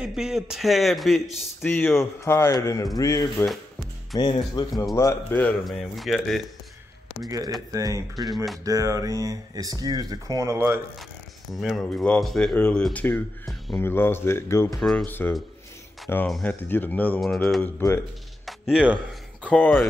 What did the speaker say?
Be a tad bit still higher than the rear, but man, it's looking a lot better, man. We got that thing pretty much dialed in. Excuse the corner light. Remember, we lost that earlier too when we lost that GoPro, so had to get another one of those. But yeah, car